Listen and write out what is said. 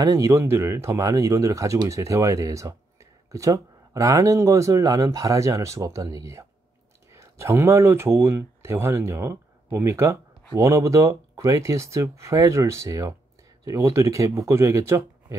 이론들을, 더 많은 이론들을 가지고 있어요. 대화에 대해서. 그쵸? 라는 것을 나는 바라지 않을 수가 없다는 얘기예요. 정말로 좋은 대화는요. 뭡니까? One of the greatest pleasures예요. 이것도 이렇게 묶어줘야겠죠? 예.